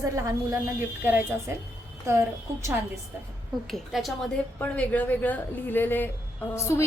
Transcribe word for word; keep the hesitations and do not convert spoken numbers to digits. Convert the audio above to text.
जर लहान मुलांना गिफ्ट करायचं असेल तर खूप छान दिसतं हे. ओके. त्याच्यामध्ये पण वेगळं वेगळं लिहिलेले अ,